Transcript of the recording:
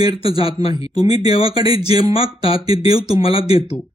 व्यर्थ जात नाही. तुम्ही देवाकडे जे मागता ते देव तुम्हाला देतो.